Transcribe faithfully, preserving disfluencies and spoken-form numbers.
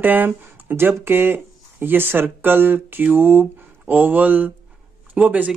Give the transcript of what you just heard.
हैं, जबकि ये सर्कल, क्यूब, ओवल वो बेसिक।